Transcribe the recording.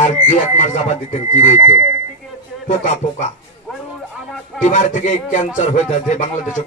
আর 2-1 মাস যাবার দিতেন কি হইতো, পোকা পোকা টিমার থেকে ক্যান্সার হয়ে যায় যে বাংলাদেশে।